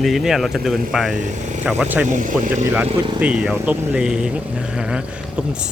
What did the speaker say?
นี้เนี่ยเราจะเดินไปแถววัดชัยมงคลจะมีร้านก๋วยเตี๋ยวต้มเล้งนะฮะต้ม